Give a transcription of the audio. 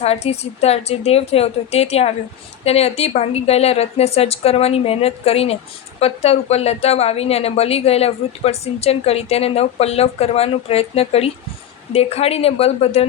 સારથી સિદ્ધાર્થ, જે દેવ થયો હતો, તે ત્યાં આવ્યો. તેણે અતિ ભાંગી ગયેલા રથને સજ્જ કરવાની મહેનત કરીને, પથ્થર ઉપર લતા વાવીને અને બળી ગયેલા વૃક્ષ પર સિંચન કરી તેને નવપલ્લવ કરવાનો પ્રયત્ન કરી દેખાડીને બલભદ્રના.